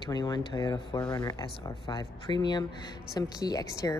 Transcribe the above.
21 Toyota 4Runner SR5 Premium. Some key exterior